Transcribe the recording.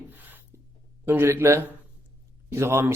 Öncelikle idgam.